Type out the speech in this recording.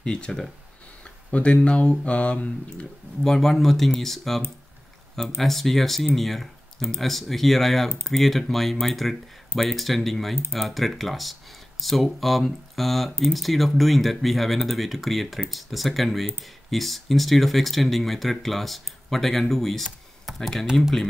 each other. But then now one more thing is, as we have seen here, as here I have created my myThread by extending my thread class. So instead of doing that, we have another way to create threads. The second way is, instead of extending my thread class, what I can do is I can